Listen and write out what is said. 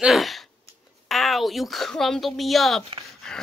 Ugh. Ow, you crumbled me up.